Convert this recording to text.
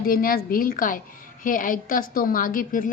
देण्यास भिईल काय? हे ऐकताच तो मागे फिरला.